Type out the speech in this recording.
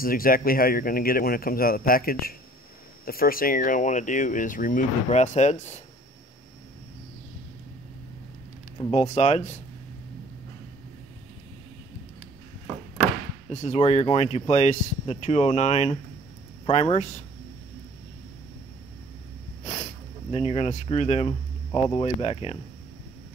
This is exactly how you're going to get it when it comes out of the package. The first thing you're going to want to do is remove the brass heads from both sides. This is where you're going to place the 209 primers. Then you're going to screw them all the way back in.